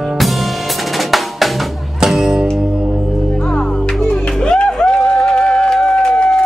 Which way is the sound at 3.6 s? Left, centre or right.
Centre.